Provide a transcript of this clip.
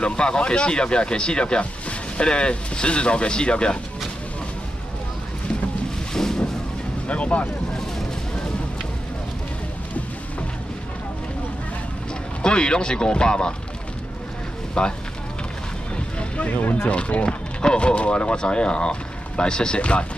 200块，摕四粒起来，摕四粒起来，彼个狮子头摕四粒起来。来500。鲑鱼拢是500嘛，来。这个温较多。好好好，按呢我知影吼。来，谢谢，来。